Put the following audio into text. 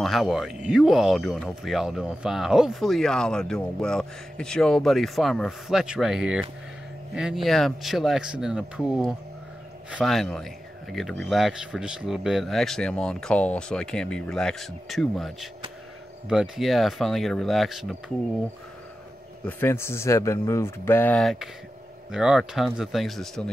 How are you all doing? Hopefully y'all doing fine. Hopefully y'all are doing well. It's your old buddy Farmer Fletch right here. And yeah, I'm chillaxing in the pool. Finally, I get to relax for just a little bit. Actually, I'm on call, so I can't be relaxing too much. But yeah, I finally get to relax in the pool. The fences have been moved back. There are tons of things that still need